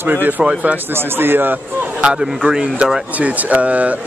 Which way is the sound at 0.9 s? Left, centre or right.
Right.